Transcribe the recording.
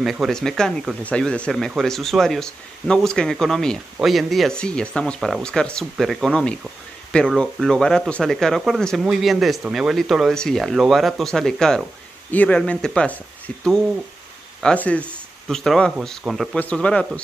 Mejores mecánicos, les ayude a ser mejores usuarios. No busquen economía. Hoy en día sí, ya estamos para buscar súper económico, pero lo barato sale caro. Acuérdense muy bien de esto, mi abuelito lo decía, lo barato sale caro. Y realmente pasa. Si tú haces tus trabajos con repuestos baratos,